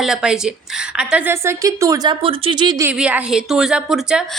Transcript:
पाहिजे. आता जसं की तुळजापूरची जी देवी आहे, तुळजापूरच्या.